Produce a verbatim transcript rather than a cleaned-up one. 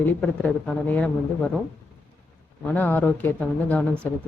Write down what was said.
வெளிப்படுத்துறதுக்கான நேரம் வந்து வரும். மன ஆரோக்கியத்தை வந்து கவனம் செலுத்து.